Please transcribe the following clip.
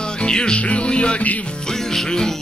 И жил я, и выжил.